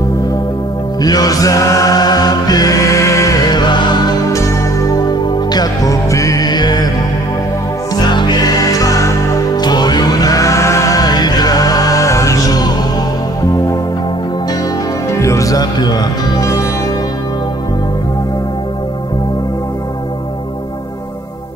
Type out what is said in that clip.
Još zapjevam kad popijem tvoju najdražu. Još zapjevam.